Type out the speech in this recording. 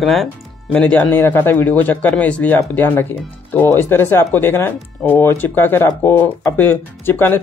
है। मैंने ध्यान नहीं रखा था वीडियो के चक्कर में, इसलिए आप ध्यान रखिए। तो इस तरह से आपको देखना है और चिपका कर आपको अब चिपकाने।